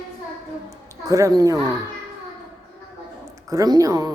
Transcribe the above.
그럼요. 4학년 크는 거죠. 그럼요.